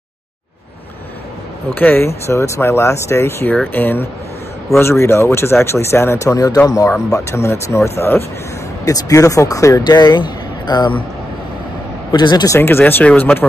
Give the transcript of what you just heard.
Okay, so it's my last day here in Rosarito, which is actually San Antonio del Mar. I'm about 10 minutes north of. It's beautiful, clear day, which is interesting because yesterday was much more